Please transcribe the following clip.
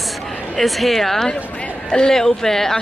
Is here a little bit.